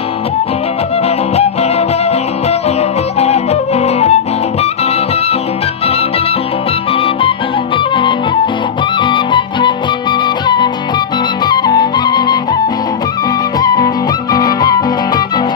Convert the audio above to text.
(no speech)